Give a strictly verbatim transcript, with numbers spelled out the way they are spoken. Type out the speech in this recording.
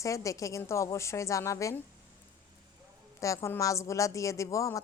দেখে কিন্তু অবশ্যই জানাবেন। তো এখন মাছগুলা দিয়ে দিব। আমার।